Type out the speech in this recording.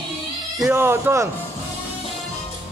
第二段。